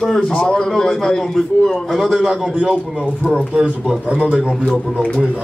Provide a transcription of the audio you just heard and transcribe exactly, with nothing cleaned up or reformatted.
Thursday, so I know they're not gonna be. I know they're not gonna be open on, on Thursday, but I know they're gonna be open on Wednesday.